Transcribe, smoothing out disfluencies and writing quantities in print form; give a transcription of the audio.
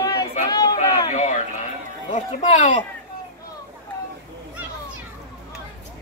From about the 5-yard line. What's the ball?